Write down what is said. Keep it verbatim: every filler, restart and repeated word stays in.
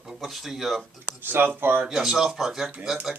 What's the, uh, the- the- South Park. and- Yeah, South Park, that, that, that.